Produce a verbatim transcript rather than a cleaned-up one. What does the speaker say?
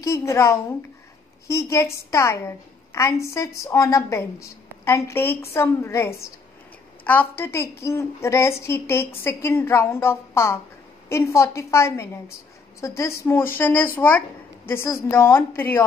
Round, he gets tired and sits on a bench and takes some rest. After taking rest, he takes second round of park in forty-five minutes. So this motion is what? This is non-periodic.